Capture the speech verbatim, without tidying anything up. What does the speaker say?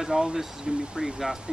All this is gonna be pretty exhausting.